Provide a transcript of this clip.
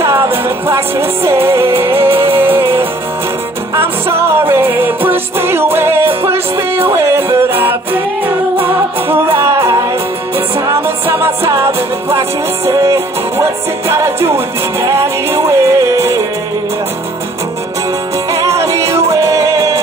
Then the clock should say, I'm sorry, push me away, but I feel alright. It's time, it's time, time, then the clock should say, what's it gotta do with it anyway? Anyway.